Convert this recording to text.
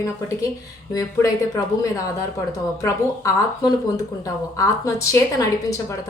అయినప్పటికీ నువ్వు ఎప్పుడైతే ప్రభు మీద ఆధారపడతావో, ప్రభు ఆత్మను పొందుకుంటావో, ఆత్మ చేత నడిపించబడతావో.